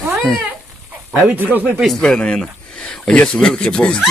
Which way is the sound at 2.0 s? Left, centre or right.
Centre.